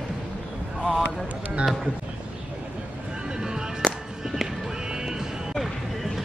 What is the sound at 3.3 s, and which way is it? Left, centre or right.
Music, centre.